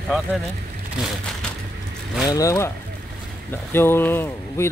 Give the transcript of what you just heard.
ថតទេនេះ មើលលើមកដាក់ចូល។